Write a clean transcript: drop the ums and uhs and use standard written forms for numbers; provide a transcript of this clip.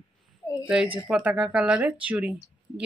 তো এই যে পতাকা কালারের চুড়ি।